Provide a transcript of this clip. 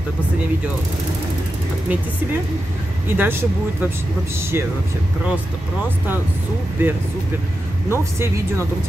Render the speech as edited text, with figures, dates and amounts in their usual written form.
Это последнее видео отметьте себе. И дальше будет вообще, вообще, вообще просто, просто супер, супер. Но все видео на том.